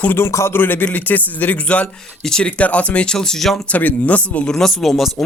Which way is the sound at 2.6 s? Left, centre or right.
Left.